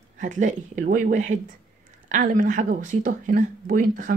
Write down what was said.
هتلاقي ال Y 1 أعلى منها حاجة بسيطة هنا 0.5.